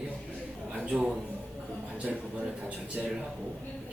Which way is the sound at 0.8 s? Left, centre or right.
Centre.